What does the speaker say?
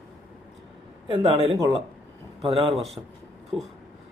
എന്താണേലും കൊള്ളാം. 16 വർഷം.